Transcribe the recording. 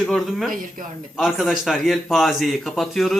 Gördün mü? Hayır, görmedim. Arkadaşlar, yelpazeyi kapatıyoruz.